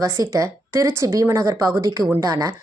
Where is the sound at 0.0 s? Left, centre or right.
Right.